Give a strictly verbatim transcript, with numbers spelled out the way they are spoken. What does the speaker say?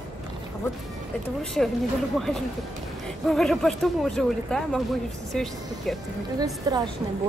А вот это вообще ненормально. Мы в аэропорту, мы уже улетаем, а мы все еще с пакетами. Это страшно.